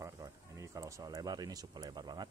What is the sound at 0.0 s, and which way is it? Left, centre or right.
Speech, centre.